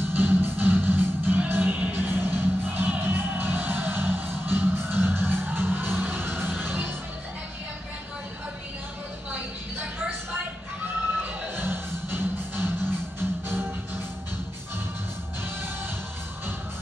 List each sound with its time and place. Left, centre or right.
0.1 s music: right
11.5 s music: right